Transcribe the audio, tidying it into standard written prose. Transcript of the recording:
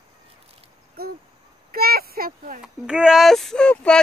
Grasshopper. Grasshopper.